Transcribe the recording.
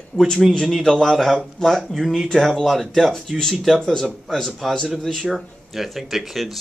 Which means you need to have a lot of depth. Do you see depth as a positive this year? Yeah, I think the kids.